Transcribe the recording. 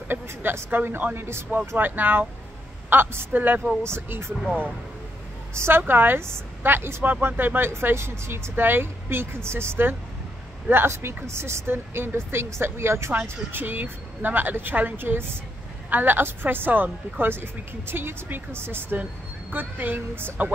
Everything that's going on in this world right now ups the levels even more. So guys, that is my one day motivation to you today. Be consistent. Let us be consistent in the things that we are trying to achieve, no matter the challenges, and let us press on, because if we continue to be consistent, good things await.